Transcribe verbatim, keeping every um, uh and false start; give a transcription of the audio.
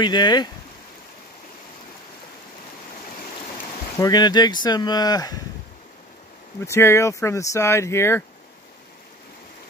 Day. We're gonna dig some uh, material from the side here.